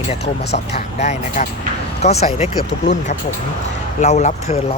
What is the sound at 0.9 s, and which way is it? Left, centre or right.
Speech, left.